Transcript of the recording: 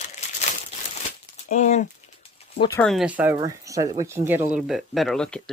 And we'll turn this over so that we can get a little bit better look at the